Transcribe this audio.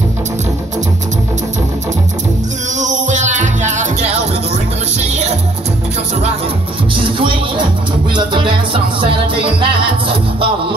Ooh, well, I got a gal with a record machine. It comes to rockin', she's a queen. We love to dance on Saturday nights. All